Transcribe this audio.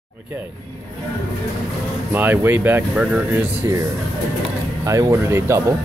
Okay. My Wayback Burger is here. I ordered a double.